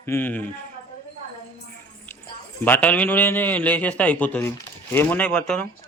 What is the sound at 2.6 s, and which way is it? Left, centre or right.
A man's voice, centre.